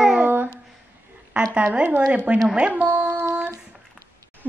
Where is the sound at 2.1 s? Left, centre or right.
Right.